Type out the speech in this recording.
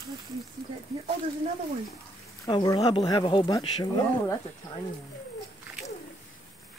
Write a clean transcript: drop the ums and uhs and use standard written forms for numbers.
Look, do you see that deer? Oh, there's another one. Oh, we're liable to have a whole bunch show up. Oh, that's a tiny one.